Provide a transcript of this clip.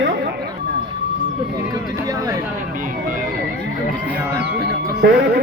ઓળખ.